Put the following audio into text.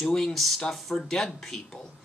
Doing stuff for dead people.